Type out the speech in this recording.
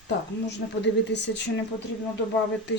Так, можна подивитися, чи не потрібно додати.